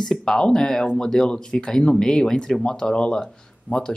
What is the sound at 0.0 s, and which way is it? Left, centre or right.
Speech, centre.